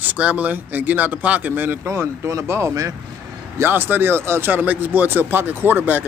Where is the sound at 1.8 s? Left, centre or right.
Right.